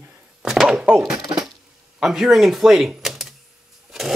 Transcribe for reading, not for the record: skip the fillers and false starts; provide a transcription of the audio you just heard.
Oh, I'm hearing inflating.